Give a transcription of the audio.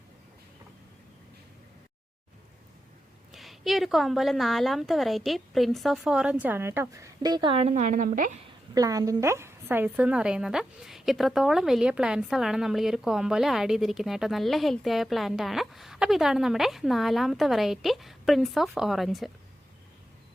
ഈ ഒരു കോമ്പോയിലെ നാലാമത്തെ variety Prince of orange ആണ് കേട്ടോ. ഇത് ഈ കാണുന്നതാണ് നമ്മുടെ പ്ലാന്റിന്റെ സൈസ് എന്ന് പറയുന്നത്. ഇത്രത്തോളം വലിയ പ്ലാന്റ്സുകളാണ് നമ്മൾ ഈ ഒരു കോമ്പോയിൽ ആഡ് ചെയ്തിരിക്കുന്നത് കേട്ടോ. നല്ല ഹെൽത്തിയായ പ്ലാന്റ് ആണ്. അപ്പോൾ ഇതാണ് നമ്മുടെ നാലാമത്തെ variety Prince of orange.